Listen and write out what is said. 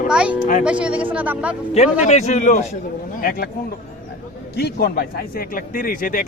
ভাই, বেশি হয়ে গেছে না দামটা? কেমনি বেশি হইলো? 1 লাখ 15 কি কোন ভাই, চাইছে 1 লাখ 30, এটা 1।